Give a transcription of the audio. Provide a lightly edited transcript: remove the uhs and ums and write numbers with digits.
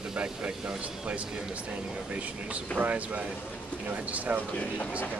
The back-to-back dunks, the place gave him a standing ovation. Are you surprised by, just how the league is kind